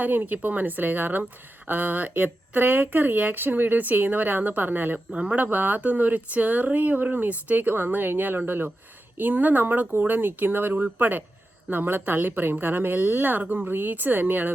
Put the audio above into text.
കാര്യം എനിക്കിപ്പോൾ മനസ്സിലായി. കാരണം എത്രയൊക്കെ റിയാക്ഷൻ വീഡിയോ ചെയ്യുന്നവരാന്ന് പറഞ്ഞാലും നമ്മുടെ ഭാഗത്തു നിന്ന് ഒരു ചെറിയൊരു മിസ്റ്റേക്ക് വന്നു കഴിഞ്ഞാലുണ്ടല്ലോ, ഇന്ന് നമ്മുടെ കൂടെ നിൽക്കുന്നവരുൾപ്പെടെ നമ്മളെ തള്ളിപ്പറയും. കാരണം എല്ലാവർക്കും റീച്ച് തന്നെയാണ്.